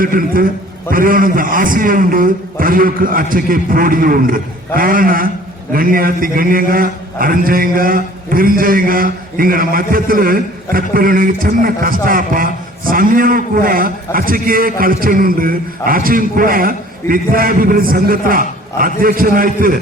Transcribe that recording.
ಪರಿಯೋಣದ ಆಸೆಯೇ ಉಂಡು, ಪರಿಯೋಕ್ ಅಚ್ಚಕ್ಕೆ ಪೋಡಿಯೂ ಉಂಡು. ಕಾರಣ ಗಣ್ಯಾತಿ ಗಣ್ಯಂಗ ಅರಂಜಯಂಗ ಪಿರಿಂಜಯಂಗ ಇಂಗಡ ಮಧ್ಯത്തിൽ ತತ್ಪರಿಣಿಗೆ ಚಿನ್ನ ಕಷ್ಟ ಅಪ್ಪ ಸಮಯವೂ ಕೂಡ ಅಚ್ಚಕ್ಕೆ ಕಳ್ಚನುಂಡು. ಆಚೆயும் ಕೂಡ ವಿದ್ಯಾಭಿವೃದ್ಧಿ ಸಂಘತ್ರ ಅಧ್ಯಕ್ಷನಾಯ್ತು.